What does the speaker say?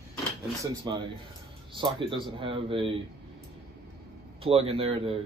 And since my socket doesn't have a plug in there to